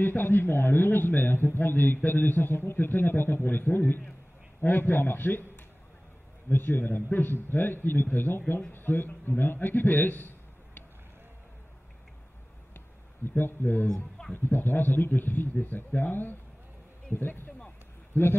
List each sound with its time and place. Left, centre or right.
0.0 s a man's voice: left
6.5 s a man's voice: left
13.4 s a man's voice: left